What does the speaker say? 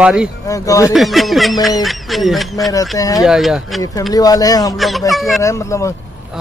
गवारी हम लोग रूम में रहते हैं। या। ये फैमिली वाले हैं, हम लोग बैचलर हैं, मतलब।